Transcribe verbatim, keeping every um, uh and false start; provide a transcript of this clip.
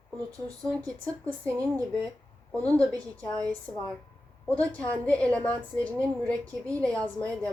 Unutursun ki tıpkı senin gibi onun da bir hikayesi var. O da kendi elementlerinin mürekkebiyle yazmaya devam.